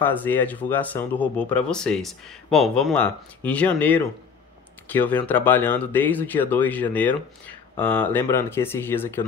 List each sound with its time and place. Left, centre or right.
0.0 s speech: centre